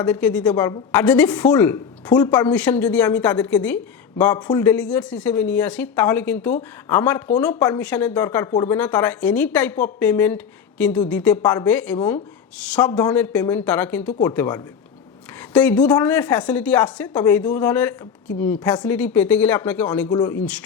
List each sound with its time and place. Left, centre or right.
0.0 s a woman's voice: centre